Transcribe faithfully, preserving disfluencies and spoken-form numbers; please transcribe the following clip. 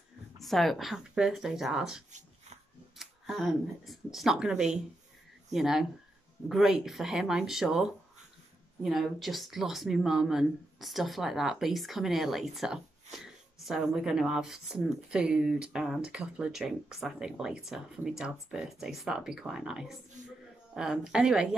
So happy birthday, Dad. Um, it's, it's not gonna be, you know, great for him, I'm sure. You know, just lost my mum and stuff like that, but he's coming here later. So we're gonna have some food and a couple of drinks, I think, later for my dad's birthday. So that'll be quite nice. Um, anyway, yeah.